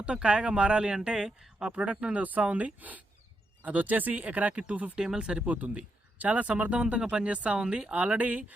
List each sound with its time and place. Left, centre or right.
0.0 s speech: right
1.1 s speech: right
1.7 s speech: right
2.1 s speech: right
5.1 s speech: right
5.5 s speech: right
7.6 s speech: right
7.9 s speech: right